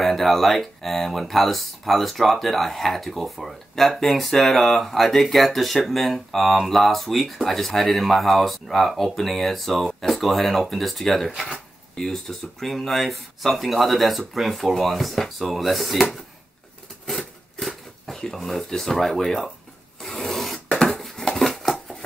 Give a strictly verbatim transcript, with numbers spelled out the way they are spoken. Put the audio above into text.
Brand that I like, and when Palace Palace dropped it, I had to go for it. That being said, uh, I did get the shipment um, last week. I just had it in my house, uh, opening it, so let's go ahead and open this together. Use the Supreme knife, something other than Supreme for once. So let's see. I actually don't know if this is the right way up.